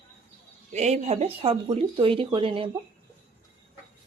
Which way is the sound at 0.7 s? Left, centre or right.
Right.